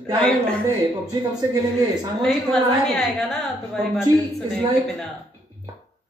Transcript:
क्या हाल है लौंडे, पबजी कब से खेलेंगे? सांगवान जी कल आया लेकिन मजा नहीं आएगा ना तुम्हारी बातें सुने के बिना।